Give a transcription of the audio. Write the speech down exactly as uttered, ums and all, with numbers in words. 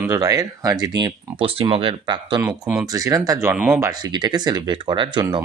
রায়ের, যিনি পশ্চিমবঙ্গের প্রাক্তন মুখ্যমন্ত্রী ছিলেন, তার জন্মবার্ষিকীটাকে সেলিব্রেট করার জন্য।